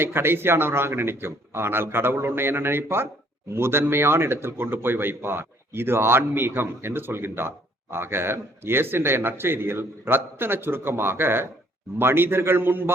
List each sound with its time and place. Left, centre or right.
0.0 s speech: right